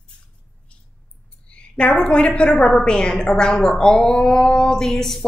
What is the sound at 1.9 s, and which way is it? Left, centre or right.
A woman's voice, centre.